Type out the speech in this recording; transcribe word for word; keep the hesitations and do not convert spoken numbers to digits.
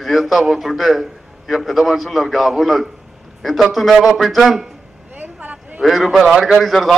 చేస్తా పోతుంటే ఇక పెద్ద మనుషులు గాబున్నది. ఎంత వస్తుంది అబ్బా పింఛన్? వెయ్యి రూపాయలు. ఆడికాడికి జర.